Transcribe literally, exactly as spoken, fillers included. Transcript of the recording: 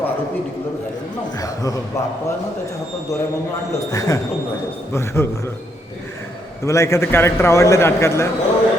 आरोपी डिक्लेअर झालेला नव्हता. बापानं त्याच्या हातात दोऱ्या बांधून आणलं असतं तर उत्तम झालं असतं. बरोबर बरोबर. तुम्हाला एखादं कॅरेक्टर आवडलं नाटकातलं?